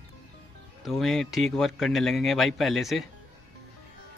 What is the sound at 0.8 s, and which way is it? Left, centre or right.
Speech, centre.